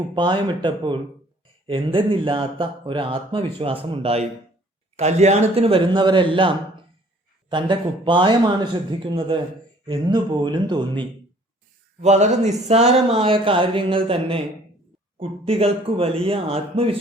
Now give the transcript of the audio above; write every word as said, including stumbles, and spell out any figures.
കുപ്പായമിട്ടപ്പോൾ എന്തെന്നില്ലാത്ത ഒരു ആത്മവിശ്വാസമുണ്ടായി. കല്യാണത്തിന് വരുന്നവരെല്ലാം തന്റെ കുപ്പായമാണ് ശ്രദ്ധിക്കുന്നത് എന്നുപോലും തോന്നി. വളരെ നിസ്സാരമായ കാര്യങ്ങൾ തന്നെ കുട്ടികൾക്ക് വലിയ ആത്മവിശ്വാസം.